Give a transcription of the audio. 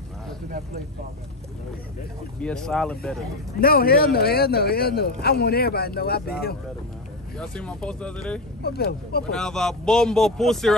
That's in that place, Father. Be a silent better. No, hell no, hell no, hell no. I want everybody to know I've been here. Y'all see my post the other day? What bill? What post? When I have a bumbo pussy.